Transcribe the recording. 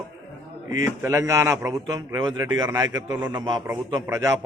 ఈ తెలంగాణ ప్రభుత్వం, రేవంత్ రెడ్డి గారి నాయకత్వంలో ఉన్న మా ప్రభుత్వం ప్రజా